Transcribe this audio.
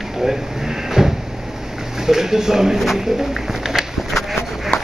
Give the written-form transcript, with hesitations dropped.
A ver. Pero esto es solamente aquí.